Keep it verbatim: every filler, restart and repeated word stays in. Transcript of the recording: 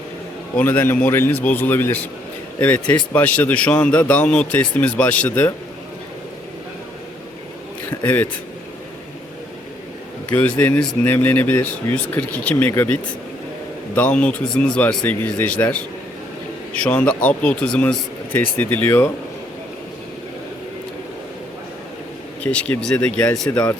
O nedenle moraliniz bozulabilir. Evet, test başladı. Şu anda download testimiz başladı. Evet. Gözleriniz nemlenebilir. yüz kırk iki megabit download hızımız var sevgili izleyiciler. Şu anda upload hızımız test ediliyor. Keşke bize de gelse de artık.